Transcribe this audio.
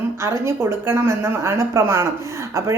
അറിഞ്ഞു കൊടുക്കണമെന്നും ആണ് പ്രമാണം. അപ്പോൾ.